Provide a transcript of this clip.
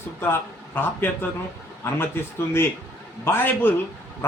విస్తృత ప్రాప్యతను అనుమతిస్తుంది. బైబిల్.